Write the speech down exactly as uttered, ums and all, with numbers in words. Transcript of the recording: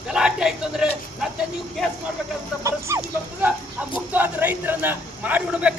ಗಲಾಟೆ ಆಯ್ತು ಅಂದ್ರೆ ಮತ್ತೆ ನೀವು ಕೇಸ್ ಮಾಡ್ಬೇಕಾದಂತ ಪರಿಸ್ಥಿತಿ ಬರ್ತದ. ಆ ಮುಕ್ತವಾದ ರೈತರನ್ನ ಮಾಡಿ ಉಣ್ಬೇಕು.